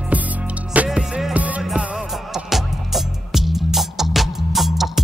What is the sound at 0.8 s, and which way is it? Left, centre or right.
Music, right.